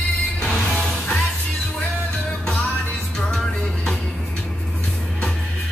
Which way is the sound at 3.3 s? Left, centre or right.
Centre.